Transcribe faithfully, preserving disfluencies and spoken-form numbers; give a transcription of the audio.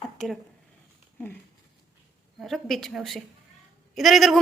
हत्ती रख. हम्म. रख बीच में उसे. इधर इधर घुम.